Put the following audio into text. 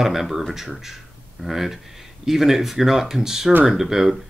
A member of a church, right? Even if you're not concerned about